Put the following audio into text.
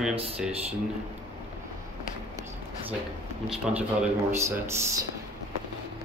Tram station. There's like a bunch of other more sets.